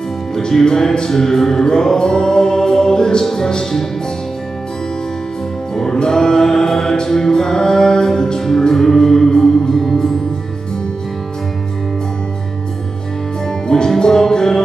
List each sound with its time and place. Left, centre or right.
0.5 s music: centre
5.9 s music: left
9.8 s music: centre
13.5 s music: left